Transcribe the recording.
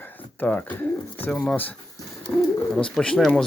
Так, це у нас розпочнемо.